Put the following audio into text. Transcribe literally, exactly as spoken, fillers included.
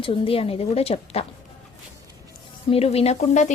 ఉంది అనేది కూడా చెప్తా. మీరు వినకుండా.